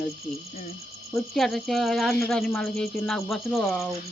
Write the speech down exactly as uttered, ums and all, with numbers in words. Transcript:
వచ్చి వచ్చి అట్లా అన్నదాన్ని మళ్ళీ చేసి నాకు బస్సులో.